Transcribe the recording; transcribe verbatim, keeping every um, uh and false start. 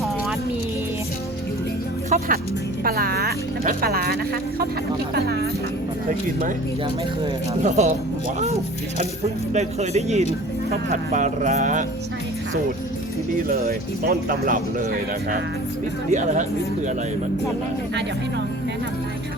ฮ้อนมีข้าวผัดปลาร้าน้ำพริกปลาร้านะคะข้าวผัดน้ำพริกปลาร้าค่ะ เคยกินไหม ยังไม่เคยครับ อ๋อว้าวดิฉันเพิ่งได้เคยได้ยินข้าวผัดปลาร้า ใช่ค่ะ สูตรที่นี่เลย ต้นตำรับเลยนะครับนี่นี่อะไรฮะนี่คืออะไรมันคืออะไร อ่ะเดี๋ยวให้น้องแนะนำได้ค่ะ